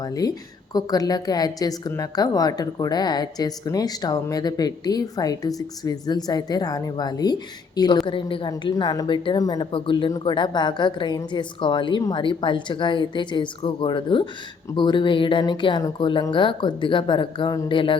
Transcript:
కుక్కర్లోకి add చేసుకున్నాక water కూడా add చేసుకుని స్టవ్ మీద పెట్టి 5 to 6 whistles అయితే రానివ్వాలి. ఈ ఒక 2 గంటలు నానబెట్టిన మినపగుళ్ళను కూడా బాగా గ్రైండ్ చేసుకోవాలి. మరీ పల్చగా అయితే చేసుకోకూడదు. బూరి వేయడానికి అనుకూలంగా కొద్దిగా బరగ్గా ఉండేలా.